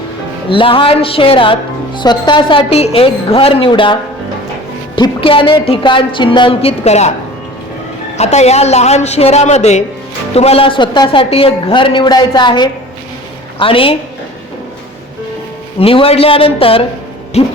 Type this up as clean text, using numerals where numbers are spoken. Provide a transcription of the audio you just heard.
लहान शहरात स्वतःसाठी एक घर निवडा, ठिपक्याने ठिकाण चिन्हांकित करा. आता या लहान शहरामध्ये तुम्हाला स्वतःसाठी एक घर निवडायचं आहे आणि निवडल्यानंतर.